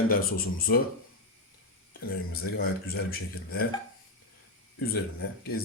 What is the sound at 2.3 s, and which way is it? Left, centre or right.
Speech, left.